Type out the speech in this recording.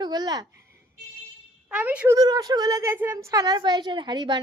রসগোল্লা। আমি শুধু রসগোল্লা চাইছিলাম, ছানার পায়েসের হাঁড়ি বানা।